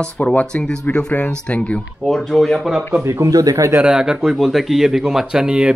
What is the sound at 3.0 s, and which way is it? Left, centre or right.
Speech, right.